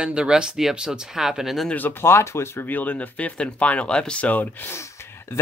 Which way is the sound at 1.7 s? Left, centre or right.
Left.